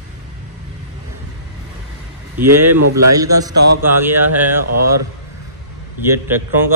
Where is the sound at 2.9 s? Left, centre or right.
Right.